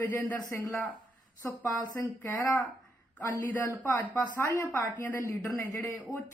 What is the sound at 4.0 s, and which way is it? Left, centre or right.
Speech, left.